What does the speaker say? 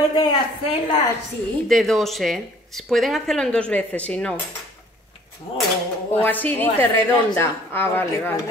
Puede hacerla así. De dos, ¿eh? Pueden hacerlo en dos veces, si no. O así, dice, redonda. Así, ah, vale, vale.